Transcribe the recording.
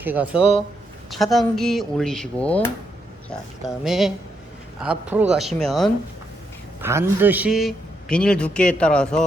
이렇게 가서 차단기 올리시고, 자, 그 다음에 앞으로 가시면 반드시 비닐 두께에 따라서.